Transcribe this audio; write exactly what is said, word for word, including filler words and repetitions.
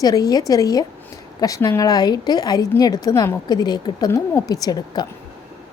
ചെറിയ ചെറിയ കഷ്ണങ്ങളായിട്ട് അരിഞ്ഞെടുത്ത് നമുക്കിതിലേക്കിട്ടൊന്ന് മൂപ്പിച്ചെടുക്കാം.